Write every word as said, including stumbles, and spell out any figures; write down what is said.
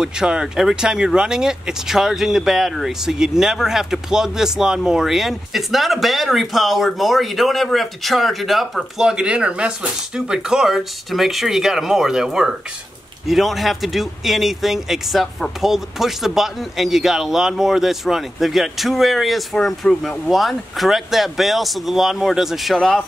Would charge. Every time you're running it, it's charging the battery, so you'd never have to plug this lawnmower in. It's not a battery powered mower. You don't ever have to charge it up or plug it in or mess with stupid cords to make sure you got a mower that works. You don't have to do anything except for pull, push the button, and you got a lawnmower that's running. They've got two areas for improvement. One, correct that bail so the lawnmower doesn't shut off.